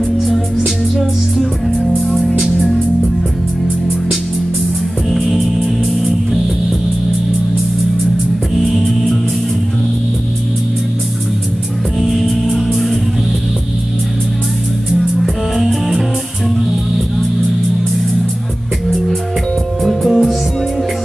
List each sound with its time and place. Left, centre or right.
1.4 s music: centre
5.1 s music: centre
8.5 s music: centre
12.0 s music: centre
15.0 s music: centre
19.8 s music: centre